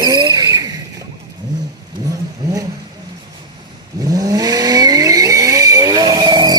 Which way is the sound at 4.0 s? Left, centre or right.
Centre.